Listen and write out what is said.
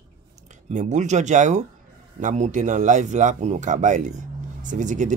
Men boul Georgia yo, n ap moute nan live la pou nou ka bay li. Sa vle di ke.